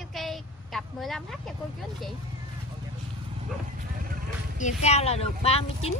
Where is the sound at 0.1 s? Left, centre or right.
Centre.